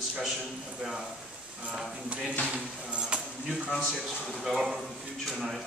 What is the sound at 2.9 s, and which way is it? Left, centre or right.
Cutlery, centre.